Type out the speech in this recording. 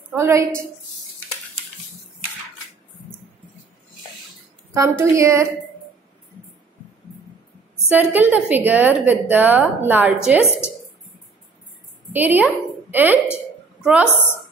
Alright. Come to here. Circle the figure with the largest area and cross.